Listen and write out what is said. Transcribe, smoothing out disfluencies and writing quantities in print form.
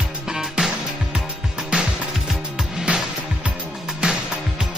(no speech)